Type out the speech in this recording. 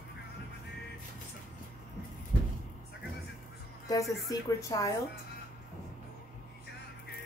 There's a secret child.